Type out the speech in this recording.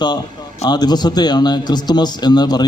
ആ ദിവസത്തെയാണ് ക്രിസ്തുമസ് എന്ന് പറയുന്നത്.